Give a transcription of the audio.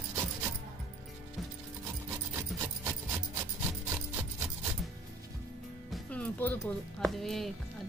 போதும் போதும், அதுவே.